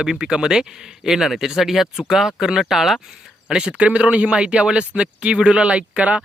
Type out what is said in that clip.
Soybean पिकामध्ये येणार नाही. त्याच्यासाठी ह्या चुका करणं टाळा. आणि शेतकरी मित्रांनो, ही माहिती आवडल्यास नक्की व्हिडिओला लाईक करा.